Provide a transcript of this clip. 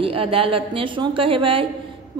અદાલતને શું કહેવાય?